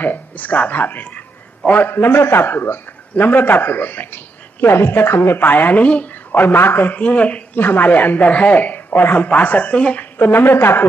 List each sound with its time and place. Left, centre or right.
0.0 s a man's voice: left
7.0 s speech: left
7.5 s speech: left
10.1 s a man's voice: left